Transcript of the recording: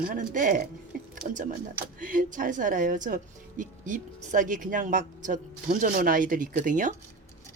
하는데 던져만 놔도 잘 살아요. 저 잎사귀 그냥 막 저 던져놓은 아이들 있거든요.